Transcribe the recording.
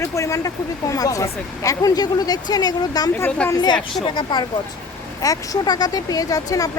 পরিমাণটা খুবই কম আছে। এখন যেগুলো দেখছেন এগুলোর দাম থাকবে অনলি 100 টাকা পার গজ। 100 টাকাতে পেয়ে যাচ্ছেন আপনারা।